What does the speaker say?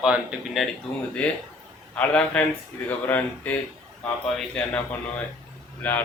பாப்பா வந்துட்டு பின்னாடி தூங்குது. அவ்வளோதான் ஃப்ரெண்ட்ஸ். இதுக்கப்புறம் வந்துட்டு பாப்பா வீட்டில் என்ன பண்ணுவேன், விளையாட.